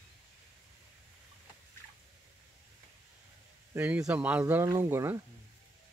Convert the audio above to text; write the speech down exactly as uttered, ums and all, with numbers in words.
এই সব মাছ ধরার নৌকো না?